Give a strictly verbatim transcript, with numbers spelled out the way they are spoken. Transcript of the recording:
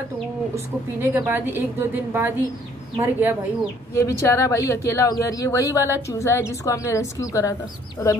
तो वो उसको पीने के बाद ही एक दो दिन बाद ही मर गया भाई वो। ये बेचारा भाई अकेला हो गया। और ये वही वाला चूजा है जिसको हमने रेस्क्यू करा था। और अभी।